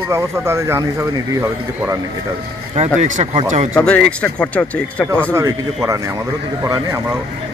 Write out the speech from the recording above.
ব্যবস্থা তাদের যান হিসাবে নিতেই হবে, কিছু করার নেই। এটা তাই তো এক্সট্রা খরচা হচ্ছে। তাদের এক্সট্রা খরচা হচ্ছে, এক্সট্রা পয়সা। কিছু করার নেই, আমাদেরও কিছু করার নেই, আমরাও।